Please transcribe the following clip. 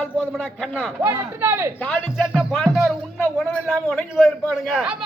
போதுமடா கண்ணா. 8 நாள். காடு சென்ற பாண்டவர் உண்ண உணவு இல்லாம உணங்கி போயிருப்பானுங்க.